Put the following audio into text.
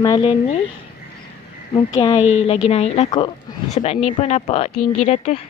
Malam ni mungkin air lagi naik lah kot. Sebab ni pun nampak tinggi dah tu.